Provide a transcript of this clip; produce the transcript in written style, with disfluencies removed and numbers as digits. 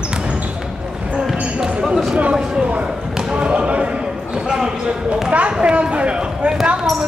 Tak, teraz.